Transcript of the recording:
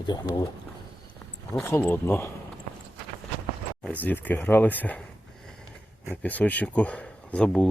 Одягнули. Прохолодно. Дітки гралися на пісочнику, забули.